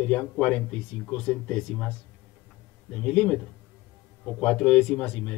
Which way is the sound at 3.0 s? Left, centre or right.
Centre.